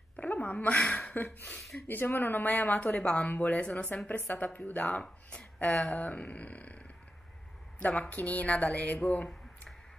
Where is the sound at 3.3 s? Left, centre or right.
Left.